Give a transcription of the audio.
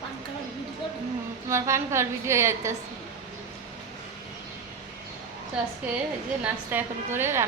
তোমার পান খাওয়ার ভিডিও আইতেছে। তো আজকে এই যে নাস্তা এখন করে।